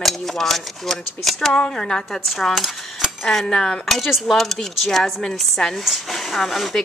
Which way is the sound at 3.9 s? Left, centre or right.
Centre.